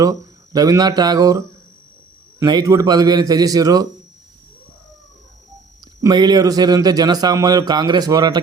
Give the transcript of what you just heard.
Ravindranath Tagore knighthood ಪದವಿಯನ್ನು ತ್ಯಜಿಸಿದರು. ಮಹಿಳೆಯರು ಸೇರಿದಂತೆ ಜನಸಾಮಾನ್ಯರು ಕಾಂಗ್ರೆಸ್ ಹೋರಾಟ.